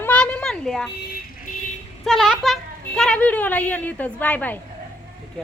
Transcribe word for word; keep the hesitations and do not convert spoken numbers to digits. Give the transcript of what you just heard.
मामी म्हणल्या. चला आपा, करा व्हिडिओला येऊन इथंच. Bye bye.